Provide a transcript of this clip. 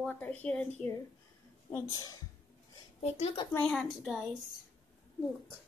Water here and here. And like, look at my hands, guys. Look.